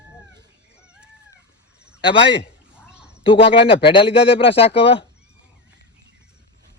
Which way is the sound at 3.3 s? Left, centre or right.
Centre.